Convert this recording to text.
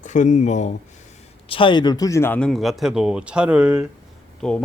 큰 뭐 차이를 두지는 않는 것 같아도 차를 또.